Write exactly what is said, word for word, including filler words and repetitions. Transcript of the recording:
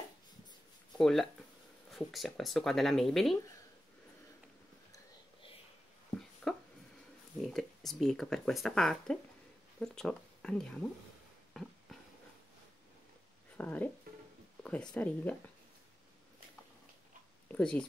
Col fucsia, questo qua della Maybelline. Ecco, vedete, sbieco per questa parte, perciò andiamo a fare questa riga così.